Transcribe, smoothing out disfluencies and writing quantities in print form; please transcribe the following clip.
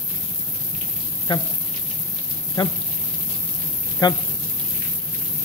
Come. Come. Come.